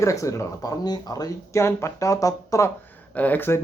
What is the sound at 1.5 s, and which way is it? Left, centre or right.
Speech, left.